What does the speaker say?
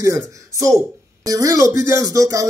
So the real Obidients don't carry.